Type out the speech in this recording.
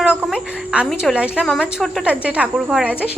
রকমে আমি চলে আসলাম আমার ছোট্ট যে ঠাকুর ঘর আছে।